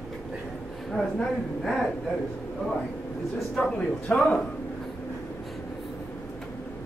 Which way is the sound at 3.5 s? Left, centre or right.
Centre.